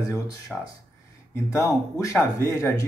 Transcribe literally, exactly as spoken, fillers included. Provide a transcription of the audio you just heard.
Outros chás. Então, o chá verde, a dica